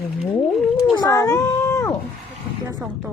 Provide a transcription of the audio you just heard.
โอ้ มาแล้ว เจอสองโต